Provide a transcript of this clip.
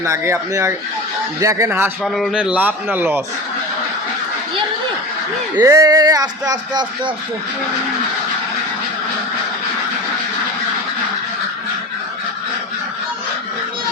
আগে আপনি দেখেন হাঁস পালনের লাভ না লস। এ আস্তে আস্তে আস্তে আস্তে।